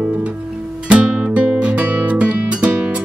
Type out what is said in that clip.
(no speech)